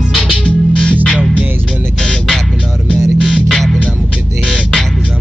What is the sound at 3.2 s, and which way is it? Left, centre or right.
Music, left.